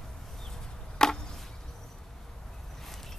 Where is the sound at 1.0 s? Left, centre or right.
Left.